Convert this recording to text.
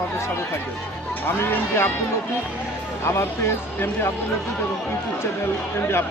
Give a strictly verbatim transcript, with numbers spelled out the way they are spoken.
আমাদের সাথে থাকবেন। আমি এমডি আব্দুল লতিফ, আমার পেজ এমডি আব্দুল লতিফ এবং YouTube channel MD.